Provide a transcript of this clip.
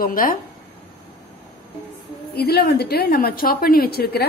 இதில் வந்துட்டு நம்ம சாப் பண்ணி வச்சிருக்கிற